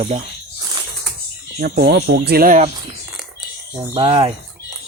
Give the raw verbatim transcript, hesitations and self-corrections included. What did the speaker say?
แล้ว เนี่ยปลูกก็ปลูกสิเลยครับ ลงไป